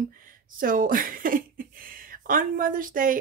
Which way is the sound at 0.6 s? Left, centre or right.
Right.